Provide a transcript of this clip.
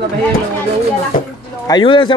Ayúdense.